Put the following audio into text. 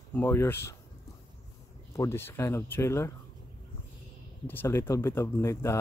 More years for this kind of trailer. Just a little bit of